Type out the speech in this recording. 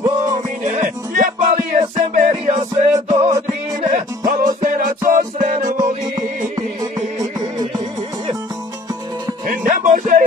Pomine, lijepa li je Semberija sve do Drine, a Lozerac Ozren voli. Ne može.